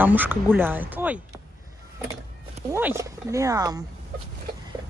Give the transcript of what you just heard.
Лямушка гуляет. Ой! Ой, Лям!